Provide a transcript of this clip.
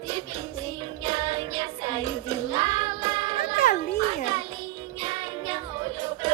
De Pindinha saiu de lá, lá, A galinha. A galinha olhou pra